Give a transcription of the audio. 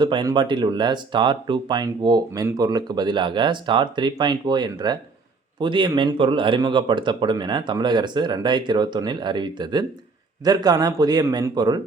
பயன்பாட்டில் உள்ள ஸ்டார் 2.0 மென்பொருளுக்கு பதிலாக ஸ்டார் 3.0 என்ற புதிய மென்பொருள் அறிமுகப்படுத்தப்படும் என தமிழக அரசு 2021இல் அறிவித்தது. இதற்கான புதிய மென்பொருள்.